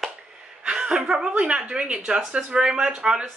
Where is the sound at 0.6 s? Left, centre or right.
Right.